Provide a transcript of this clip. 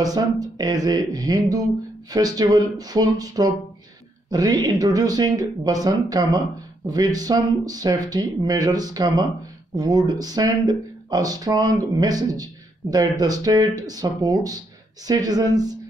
Basant as a Hindu festival. Reintroducing Basant, with some safety measures, would send a strong message that the state supports citizens.